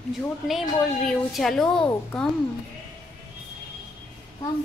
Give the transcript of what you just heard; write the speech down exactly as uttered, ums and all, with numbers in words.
झूठ नहीं बोल रही हूँ। चलो कम कम।